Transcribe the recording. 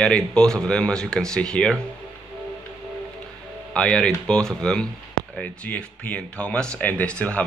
Added both of them, as you can see here. I added both of them, GFP and Thomas, and I still have